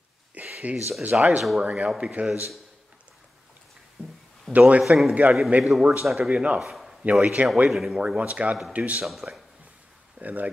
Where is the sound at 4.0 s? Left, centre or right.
Right.